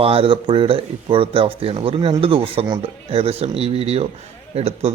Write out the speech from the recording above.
ഭാരതപ്പുഴയുടെ ഇപ്പോഴത്തെ അവസ്ഥയാണ്. വെറും 2 ദിവസം കൊണ്ട് ഏകദേശം ഈ വീഡിയോ എടുത്തത്.